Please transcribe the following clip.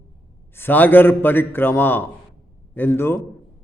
ಸಾಗರ್ ಪರಿಕ್ರಮ ಎಂದು.